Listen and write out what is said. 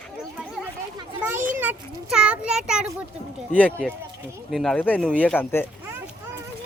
Chocolate అడుగుతుంది. ఇయ్యక్ ఇయ్యక్, నిన్ను అడిగితే నువ్వు ఇయ్యక అంతే.